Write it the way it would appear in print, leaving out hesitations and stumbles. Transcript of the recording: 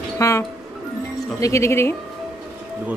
हाँ, देखिए देखिए देखिए।